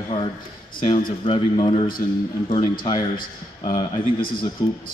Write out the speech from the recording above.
Hard sounds of revving motors and burning tires. I think this is a cool,